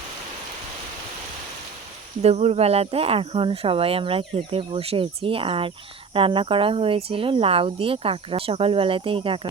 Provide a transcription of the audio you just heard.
দুপুরবেলাতে এখন সবাই আমরা খেতে বসেছি। আর রান্না করা হয়েছিল লাউ দিয়ে কাঁকড়া। সকালবেলাতে এই কাঁকড়া।